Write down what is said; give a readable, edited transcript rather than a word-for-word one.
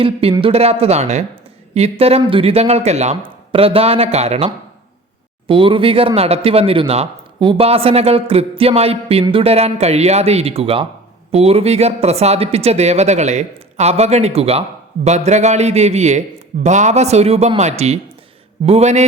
പിന്തുടരാത്തതാണ് ഇത്തരം ദുരിതങ്ങൾക്കെല്ലാം പ്രധാന കാരണം. പൂർവികർ നടത്തി വന്നിരുന്ന ഉപാസനകൾ കൃത്യമായി പിന്തുടരാൻ കഴിയാതെയിരിക്കുക, പൂർവികർ പ്രസാദിപ്പിച്ച ദേവതകളെ അവഗണിക്കുക, ഭദ്രകാളി ദേവിയെ ഭാവസ്വരൂപം മാറ്റി.